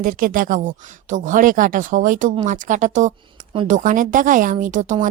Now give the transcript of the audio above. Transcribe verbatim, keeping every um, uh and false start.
তোমাদেরকে দেখাবো। তো ঘরে কাটা, সবাই তো মাছ কাটা তো দোকানের দেখায়, আমি তো তোমার।